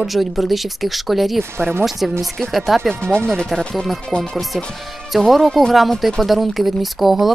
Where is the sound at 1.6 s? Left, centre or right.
Right.